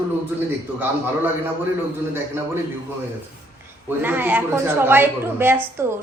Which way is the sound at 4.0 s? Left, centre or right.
Centre.